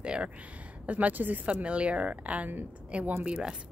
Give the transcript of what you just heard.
There, as much as it's familiar, and it won't be rest.